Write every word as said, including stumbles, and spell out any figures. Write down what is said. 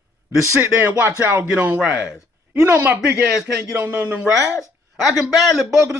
To sit there and watch y'all get on rides. You know my big ass can't get on none of them rides. I can barely buckle the